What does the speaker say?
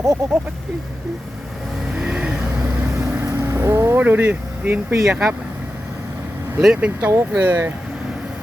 โอ้ดูดิดินเปียกครับ เละเป็นโจ๊กเลย